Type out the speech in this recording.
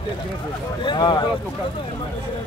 Ah.